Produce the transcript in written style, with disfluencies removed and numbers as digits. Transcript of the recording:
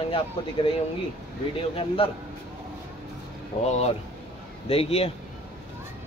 आपको दिख रही होंगी वीडियो के अंदर। और देखिए।